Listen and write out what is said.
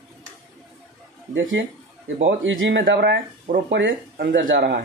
देखिए ये बहुत इजी में दब रहा है, प्रॉपर ये अंदर जा रहा है।